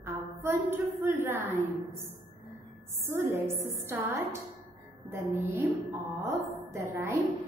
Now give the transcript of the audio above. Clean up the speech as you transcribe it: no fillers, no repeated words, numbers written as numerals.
A wonderful rhymes. So let's start. The name of the rhyme.